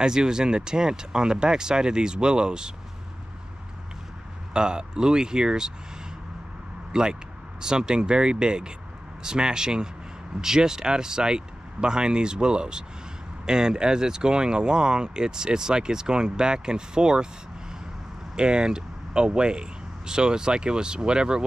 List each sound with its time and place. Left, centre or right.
0.0 s speech: centre
4.6 s speech: right
6.9 s speech: centre
18.3 s speech: right